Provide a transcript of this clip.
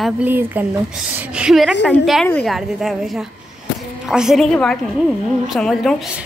Please कर लो, मेरा content बिगाड़ देता है हमेशा। हंसने की बात नहीं, समझ रहा हूँ।